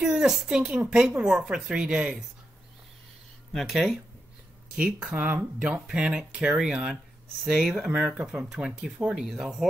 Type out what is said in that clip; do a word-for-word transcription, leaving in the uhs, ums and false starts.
Do the stinking paperwork for three days. Okay? Keep calm, don't panic, carry on. Save America from twenty forty. The